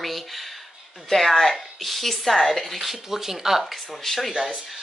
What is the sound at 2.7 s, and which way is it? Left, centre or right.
Speech, centre.